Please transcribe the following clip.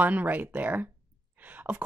Right there. Of